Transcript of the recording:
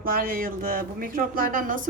Yayıldı. Bu mikroplardan nasıl